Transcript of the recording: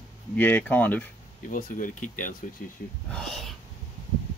Yeah, kind of. You've also got a kickdown switch issue.